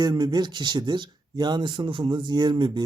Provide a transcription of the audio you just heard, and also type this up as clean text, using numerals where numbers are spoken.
21 kişidir. Yani sınıfımız 21.